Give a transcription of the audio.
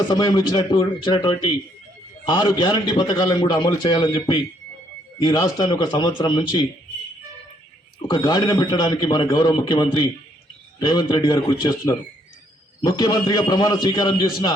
సమయంలో ఇచ్చినటువంటి 6 గ్యారంటీ పథకాలను కూడా అమలు చేయాలని చెప్పి ఈ రాష్ట్రాన్ని ఒక సంవత్సరం నుంచి ఒక గాడిన పెట్టడానికి మన గౌరవ ముఖ్యమంత్రి రేవంత్ రెడ్డి గారు కృషి చేస్తున్నారు. ముఖ్యమంత్రిగా ప్రమాణ స్వీకారం చేసిన.